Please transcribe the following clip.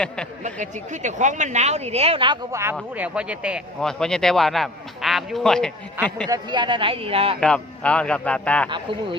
มันก็สิคือเจ้าของมันหนาวนี่แล้วหนาวก็บ่อาบดูแล้วพอจะแตะ อ๋อพ่อใหญ่แต่ว่าน้ำ อาบอยู่ โอ้ย อาบมือละเทียละไหนนี่ล่ะ ครับเอาครับหน้าตา อาบคู่มือ